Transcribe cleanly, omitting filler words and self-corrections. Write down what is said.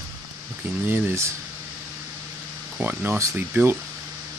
Look in there, there's quite nicely built.